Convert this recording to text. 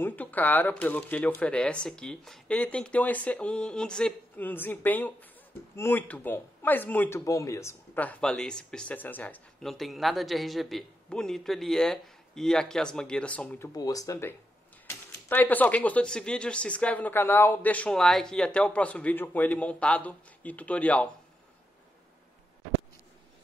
Muito caro pelo que ele oferece aqui. Ele tem que ter um desempenho muito bom, mas muito bom mesmo, para valer esse preço de R$ 700. Não tem nada de RGB. Bonito ele é, e aqui as mangueiras são muito boas também. Tá aí, pessoal, quem gostou desse vídeo, se inscreve no canal, deixa um like e até o próximo vídeo com ele montado e tutorial.